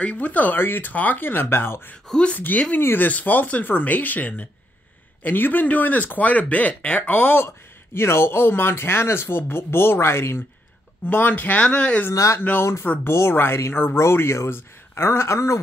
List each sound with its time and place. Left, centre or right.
0.0 s speech: left
2.8 s speech: left
3.1 s speech: left
11.1 s speech: left
11.6 s speech: centre
12.1 s speech: left
12.8 s speech: left
13.1 s speech: left